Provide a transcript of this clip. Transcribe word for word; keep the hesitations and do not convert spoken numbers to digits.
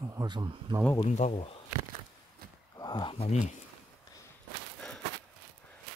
오늘 좀 나무 고른다고 아, 많이.